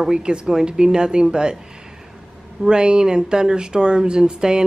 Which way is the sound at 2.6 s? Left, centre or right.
Centre.